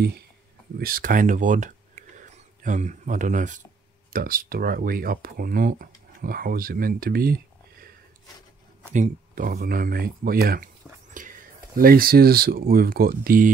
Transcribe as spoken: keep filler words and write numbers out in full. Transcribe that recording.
It's kind of odd. Um, I don't know if that's the right way up or not. How is it meant to be? I think, I don't know, mate. But yeah, laces, we've got the